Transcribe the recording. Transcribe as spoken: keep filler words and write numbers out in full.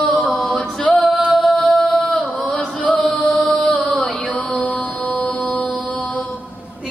Чужую.